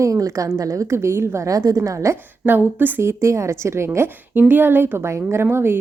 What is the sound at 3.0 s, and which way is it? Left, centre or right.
A woman's voice, right.